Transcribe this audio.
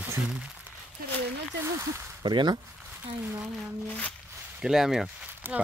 Pero de noche no. ¿Por qué no? Ay, no, me da miedo. ¿Qué le da miedo?